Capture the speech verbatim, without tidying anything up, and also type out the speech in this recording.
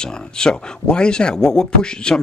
On it. So why is that? What, what pushes some?